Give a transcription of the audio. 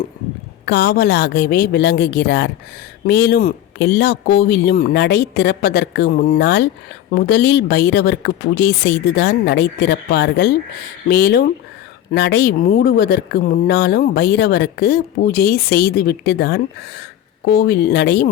காவலாகவே விளங்குகிறார். மேலும் எல்லா கோவிலும் நடை திறப்பதற்கு முன்னால் முதலில் பைரவருக்கு பூஜை செய்துதான் நடை திறப்பார்கள். மேலும் நடை மூடுவதற்கு முன்னாலும் பைரவருக்கு பூஜை செய்துவிட்டு தான் கோவில் நடை.